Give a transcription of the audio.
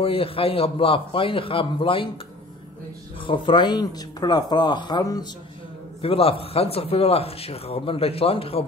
Deutschland.